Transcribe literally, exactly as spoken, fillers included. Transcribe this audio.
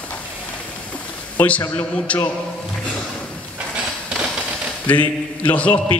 Hoy se habló mucho de los dos pilares.